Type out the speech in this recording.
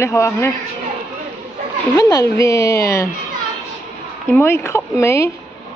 Le haw ang le. I va nalh ve. I mawi khawp mai.